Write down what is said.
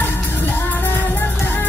ララララ。